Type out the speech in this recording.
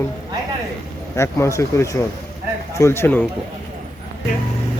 এক মানুষের করে চলছে নৌকো।